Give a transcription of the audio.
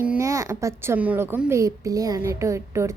പിന്നെ പച്ചമുളകും വേപ്പിലയാണ് കേട്ടോ ഇട്ട് കൊടുത്തത്.